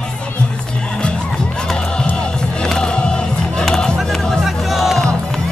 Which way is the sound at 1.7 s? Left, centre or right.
Centre.